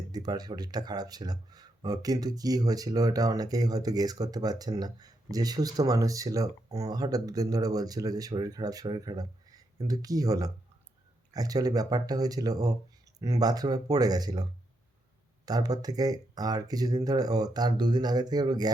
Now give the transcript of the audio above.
দীপার শরীরটা খারাপ ছিল। কিন্তু কী হয়েছিল এটা অনেকেই হয়তো গেস করতে পারছেন না। যে সুস্থ মানুষ ছিল, হঠাৎ দুদিন ধরে বলছিল যে শরীর খারাপ, শরীর খারাপ, কিন্তু কী হলো? অ্যাকচুয়ালি ব্যাপারটা হয়েছিল ও বাথরুমে পড়ে গেছিলো। তারপর থেকে আর কিছুদিন ধরে ও তার দুদিন আগে থেকে ওর গ্যাস।